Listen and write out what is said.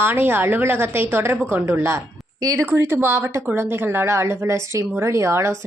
ஆணைய அலுவலகத்தை தொடர்பு கொண்டுள்ளார். இதுகுறித்து மாவட்ட குழந்தைகள் நல அலுவலர் ஸ்ரீ முரளி ஆலோசனை.